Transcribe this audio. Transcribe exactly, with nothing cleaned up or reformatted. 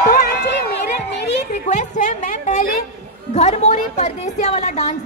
तो एक्चुअली मेरे मेरी एक रिक्वेस्ट है, मैं पहले घर मोरे परदेसिया वाला डांस।